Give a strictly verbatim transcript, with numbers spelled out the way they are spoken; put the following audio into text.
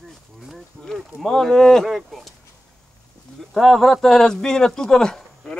Мале! Тая врата е разбиена тука, бе.